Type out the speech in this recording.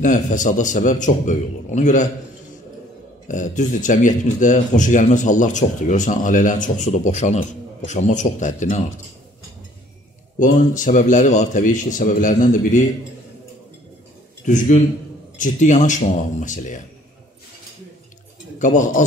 Fəsada səbəb çox böyük olur. Ona görə düzdür, cəmiyyətimizdə xoşagəlməz hallar çoxdur. Görürsən, ailələrin çoxsu da boşanır. Boşanma çoxdur, həddindən artıq. Bunun səbəbləri var. Təbii ki, səbəblərindən də biri düzgün, ciddi yanaşmamaq bu məsələyə. Qabaq az.